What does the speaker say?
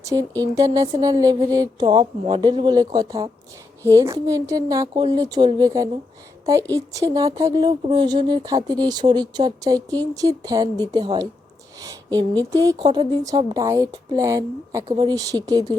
International লেভেলের top model বলে কথা, হেলথ মেনটেন না করলে চলবে কেন? তাই ইচ্ছে না থাকলেও প্রয়োজনের খাতিরে শরীরচর্চায় কিঞ্চিৎ ধ্যান দিতে হয়। এমনিতেই কটা দিন সব ডায়েট প্ল্যান একেবারেই শিখে।